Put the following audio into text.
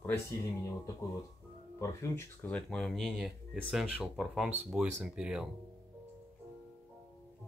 Просили меня вот такой вот парфюмчик сказать мое мнение. Essential Parfums Bois Imperial.